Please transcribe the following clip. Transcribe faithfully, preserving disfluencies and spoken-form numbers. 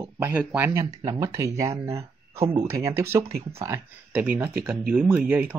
Bay hơi quá nhanh là mất thời gian, không đủ thời gian tiếp xúc thì không phải, tại vì nó chỉ cần dưới mười giây thôi.